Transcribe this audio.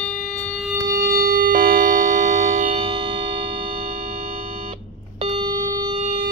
(no speech)